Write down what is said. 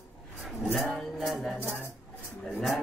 La la la la. La.